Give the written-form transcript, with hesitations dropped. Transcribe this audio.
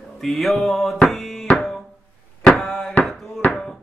Tió, tió, caga torró.